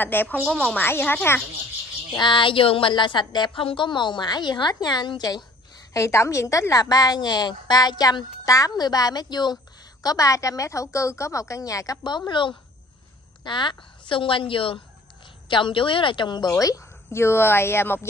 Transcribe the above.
Sạch đẹp không có màu mã gì hết ha. Vườn mình là sạch đẹp không có màu mã gì hết nha anh chị. Thì tổng diện tích là 3.383 m², có 300 m thổ cư, có một căn nhà cấp 4 luôn. Đó, xung quanh vườn trồng chủ yếu là trồng bưởi, dừa một.